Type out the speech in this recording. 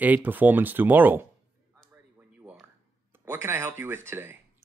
8 performance tomorrow. I'm ready when you are. What can I help you with today?